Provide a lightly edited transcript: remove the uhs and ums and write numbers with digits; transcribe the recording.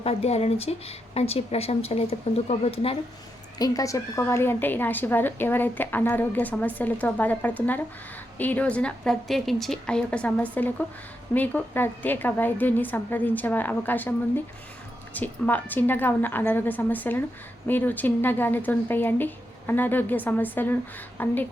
ఉపాధ్యాయుల నుంచి మంచి ప్రశంసలు అయితే పొందుకోబోతున్నారు. ఇంకా చెప్పుకోవాలి అంటే ఈ రాశి వారు ఎవరైతే అనారోగ్య సమస్యలతో బాధపడుతున్నారో ఈ రోజున ప్రత్యేకించి ఆ యొక్క సమస్యలకు మీకు ప్రత్యేక వైద్యుని సంప్రదించే అవకాశం ఉంది. చిన్నగా ఉన్న అనారోగ్య సమస్యలను మీరు చిన్నగానే తునిపేయండి. అనారోగ్య సమస్యలను అన్నీ.